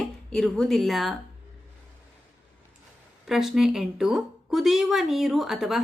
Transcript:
ಇರುವುದಿಲ್ಲ. ಪ್ರಶ್ನೆ 8: ಕುದಿಯುವ ನೀರು ಅಥವಾ